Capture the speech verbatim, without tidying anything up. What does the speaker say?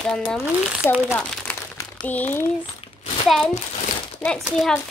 Done them. So we got these. Then next we have